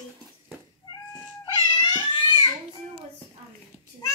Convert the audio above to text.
Gozu was to.